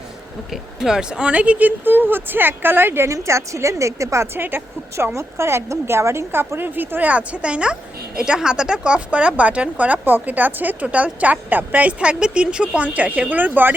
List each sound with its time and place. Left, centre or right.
0.5 s speech: centre; by 3.1 s right
3.1 s a woman's voice: right
4.4 s speech: right
5.1 s a woman's voice: right
7.1 s a woman's voice: right